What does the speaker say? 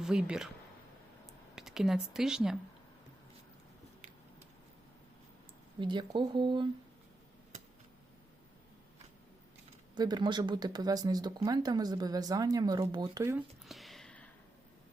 Вибір під кінець тижня, від якого вибір може бути пов'язаний з документами, зобов'язаннями, роботою.